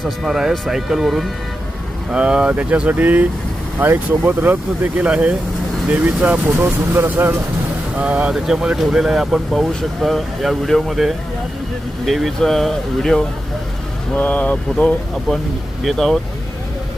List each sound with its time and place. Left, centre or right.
0.3 s speech: centre
2.0 s speech: centre
6.6 s speech: right
7.9 s speech: centre
8.3 s speech: centre
14.2 s speech: left
15.3 s speech: centre